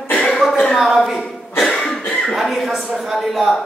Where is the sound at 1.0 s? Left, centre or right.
Centre.